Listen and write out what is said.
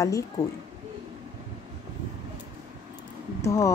কই। ধ।